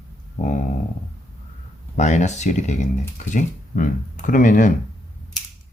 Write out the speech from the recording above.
마이너스 1이 되겠네. 그지? 그러면은.